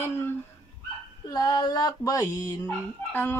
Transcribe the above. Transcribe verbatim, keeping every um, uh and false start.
Lalakbayin ang